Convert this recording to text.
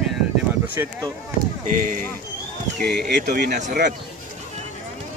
El tema del proyecto, que esto viene hace rato.